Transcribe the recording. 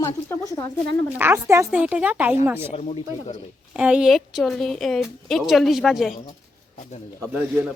আস্তে আস্তে হেঁটে যা, টাইম আছে। এই 41 বাজে। সাবধানে যেও না।